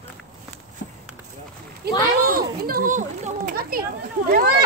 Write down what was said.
In the hole! In the hole! In the hole! Nothing.